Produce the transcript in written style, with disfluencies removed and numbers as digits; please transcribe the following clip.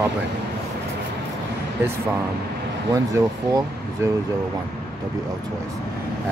Brand. It's from 104001 WL Toys.